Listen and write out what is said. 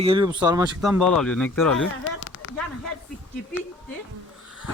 Geliyor bu sarmaşıktan bal alıyor, nektar alıyor. Yani her bitki bitti.